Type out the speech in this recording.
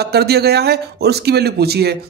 कर दिया गया है और उसकी वैल्यू पूछी है।